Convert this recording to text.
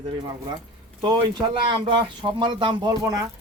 যাবে এই মালগুলা। তো ইনশাল্লাহ আমরা সব মালের দাম বলবো না।